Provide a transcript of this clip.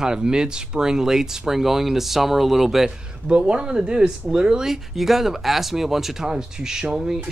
Kind of mid-spring, late spring, going into summer a little bit. But what I'm going to do is literally, you guys have asked me a bunch of times to show